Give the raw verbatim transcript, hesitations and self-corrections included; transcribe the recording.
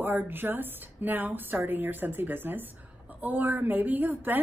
Are just now starting your Scentsy business, or maybe you've been